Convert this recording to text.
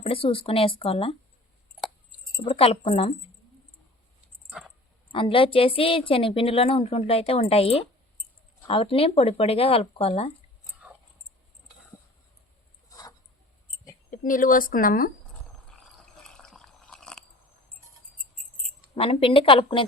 ఇప్పుడు చూసుకుని వేసుకోవాలా. ఇప్పుడు కలుపుకుందాం. అందులో వచ్చేసి శనగపిండిలోనే ఉంట్లు అయితే ఉంటాయి. వాటిని పొడి పొడిగా కలుపుకోవాలా. ఇప్పుడు నీళ్ళు పోసుకుందాము. మనం పిండి కలుపుకునే.